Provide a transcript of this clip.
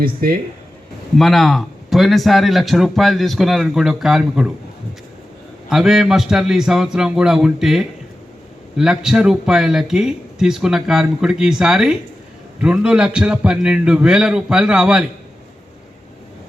ఇస్తే మన పోయినసారి 1,00,000 రూపాయలు తీసుకున్నారనుకోండి ఒక కార్మికుడు, అవే మస్టర్లు ఈ సంవత్సరం కూడా ఉంటే 1,00,000 రూపాయలకి తీసుకున్న కార్మికుడికి ఈసారి 2,12,000 రూపాయలు రావాలి.